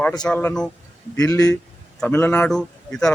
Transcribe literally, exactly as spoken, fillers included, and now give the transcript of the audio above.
పాఠశాలలను ఢిల్లీ, తమిళనాడు, ఇతర.